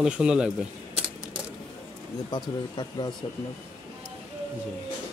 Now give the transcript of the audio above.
অনেক সুন্দর লাগবে। যে পাথরের কাঁকড়া আছে আপনার। জি।